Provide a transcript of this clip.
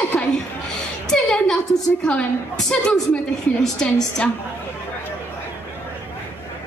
Czekaj, tyle na to czekałem. Przedłużmy tę chwilę szczęścia.